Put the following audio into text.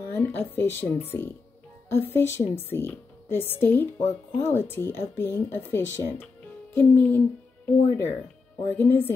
On efficiency. Efficiency, the state or quality of being efficient, can mean order, organization.